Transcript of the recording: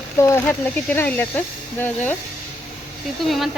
तर ह्यातलं किती राहिलं तर जवळजवळ ते तुम्ही म्हणता.